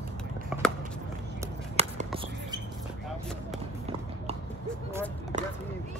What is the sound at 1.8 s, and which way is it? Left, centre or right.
Basketball bounce, centre.